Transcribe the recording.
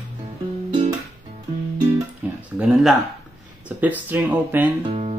Yan, so ganun lang. So fifth string open.